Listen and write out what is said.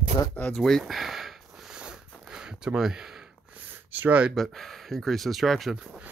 That adds weight to my stride, but increases traction.